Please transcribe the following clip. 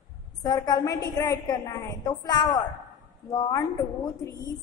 Circle में टिक right करना है। तो फ्लावर 1 2 3।